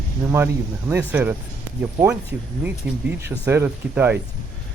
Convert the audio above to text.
Нема рівних ні серед японців, ні тим більше серед китайців.